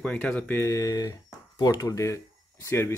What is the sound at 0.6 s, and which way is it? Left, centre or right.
Speech, left.